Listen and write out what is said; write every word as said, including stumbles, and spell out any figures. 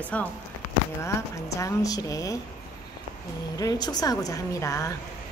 그래서 제가 관장실에 를 축소하고자 합니다.